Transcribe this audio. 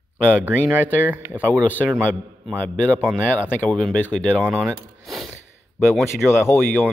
Green right there, if I would have centered my bit up on that, I think I would have been basically dead on it. But once you drill that hole, you go in.